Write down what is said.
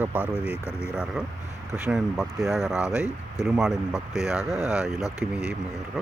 பார்வதியை கருதுகிறார்கள். கிருஷ்ணனின் பக்தியாக ராதை, திருமாலின் பக்தியாக இலக்குமியை இவர்கள்.